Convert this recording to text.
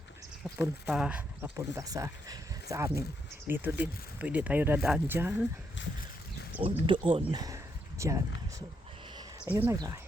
Papunta sa amin. Dito din, pwede tayo dadaan dyan o doon dyan. So, ayun na guys.